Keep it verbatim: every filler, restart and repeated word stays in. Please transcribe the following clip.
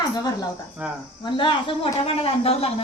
वांगा भरला होता. हा. म्हणलं असं मोठ्या भांड्याला अंदाज लागणार.